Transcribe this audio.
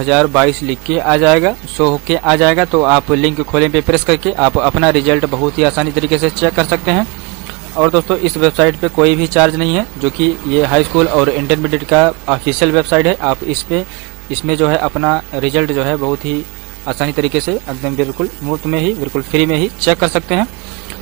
2022 लिख के आ जाएगा, शो होके आ जाएगा। तो आप लिंक खोलें पे प्रेस करके आप अपना रिजल्ट बहुत ही आसानी तरीके से चेक कर सकते हैं। और दोस्तों इस वेबसाइट पे कोई भी चार्ज नहीं है, जो कि ये हाई स्कूल और इंटरमीडिएट का ऑफिशियल वेबसाइट है। आप इसमें जो है अपना रिजल्ट जो है बहुत ही आसानी तरीके से एकदम बिल्कुल मुफ्त में ही, बिल्कुल फ्री में ही चेक कर सकते हैं।